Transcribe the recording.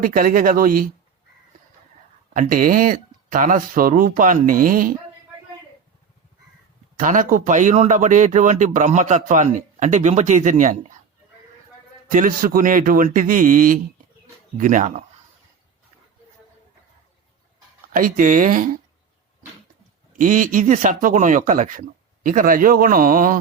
కలిగే కదోయి. అంటే తన స్వరూపాన్ని, తనకు పైనుండబడేటువంటి బ్రహ్మతత్వాన్ని, అంటే బింబ చైతన్యాన్ని తెలుసుకునేటువంటిది జ్ఞానం. అయితే ఇది సత్వగుణం యొక్క లక్షణం. ఇక రజోగుణం.